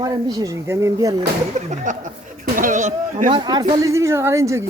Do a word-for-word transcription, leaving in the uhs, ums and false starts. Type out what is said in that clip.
আমার এমবি শেষ হয়ে গেছে, আমি এমবি আর আমার আটচল্লিশ জিবি সরকার ইনছে কি।